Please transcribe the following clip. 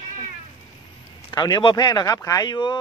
ข้าวเหนียวบ่แพงดอกครับ ขายอยู่